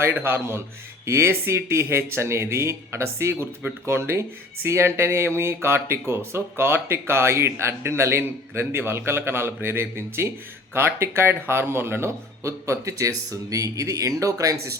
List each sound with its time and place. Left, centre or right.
0.0 s speech: right